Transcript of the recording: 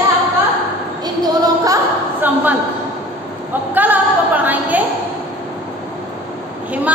आपका इन दोनों का संबंध। और कल आपको पढ़ाएंगे।